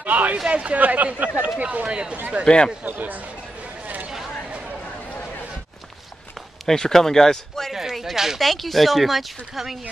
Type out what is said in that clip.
Before you guys go, I think a couple people want to get pictures. Bam. Thanks for coming, guys. What a great job. Thank you so much for coming here.